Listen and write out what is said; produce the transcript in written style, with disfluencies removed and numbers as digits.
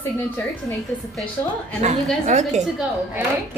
Signature to make this official, and then you guys are good to go, okay?